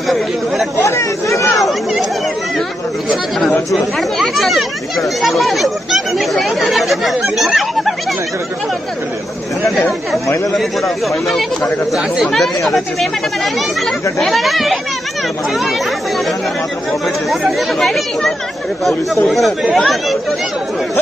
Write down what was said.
ఎందుకంటే మహిళలను కూడా, మహిళా కార్యకర్తలను అందరినీ అరెస్ట్ చేస్తున్న పరిస్థితి. ఎందుకంటే ఇక్కడ మనం మాత్రం కోఆపరేట్ చేస్తున్న పోలీసులు.